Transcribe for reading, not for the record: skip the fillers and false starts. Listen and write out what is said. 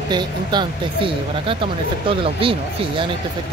Instante, sí, por acá estamos en el sector de los vinos, sí, ya en este sector.